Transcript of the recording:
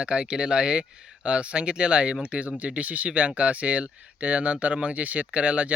काय केलेलं आहे, सांगितलेलं आहे. मग ते तुमची DCC bank असेल, त्याच्यानंतर मग जे शेतकऱ्याला ज्या.